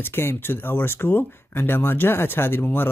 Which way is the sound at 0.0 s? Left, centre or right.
Left.